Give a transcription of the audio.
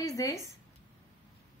Is this?